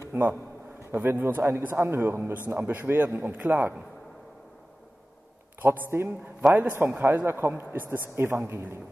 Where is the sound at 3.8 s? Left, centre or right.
Centre.